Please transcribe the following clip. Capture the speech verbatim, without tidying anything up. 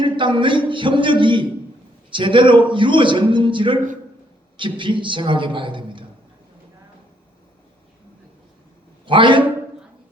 통일당의 협력이 제대로 이루어졌는지를 깊이 생각해 봐야 됩니다. 과연